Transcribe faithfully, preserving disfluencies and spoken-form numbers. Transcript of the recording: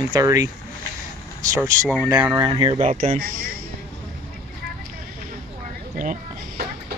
thirty. Starts slowing down around here about then. Yeah.